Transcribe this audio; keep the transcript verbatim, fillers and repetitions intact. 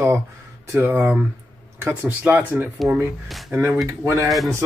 To um, cut some slots in it for me, and then we went ahead and